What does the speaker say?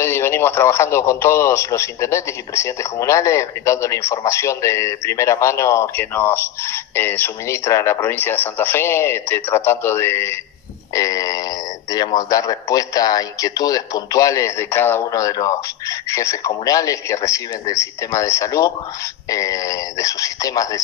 Venimos trabajando con todos los intendentes y presidentes comunales, brindando la información de primera mano que nos suministra la provincia de Santa Fe, tratando de digamos, dar respuesta a inquietudes puntuales de cada uno de los jefes comunales que reciben del sistema de salud, de sus sistemas de